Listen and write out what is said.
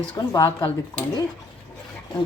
వేసుకొని బాగా కలదిప్పుకోండి.